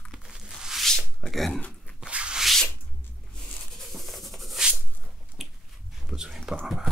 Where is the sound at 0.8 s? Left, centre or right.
Centre.